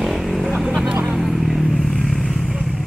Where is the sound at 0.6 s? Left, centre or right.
Centre.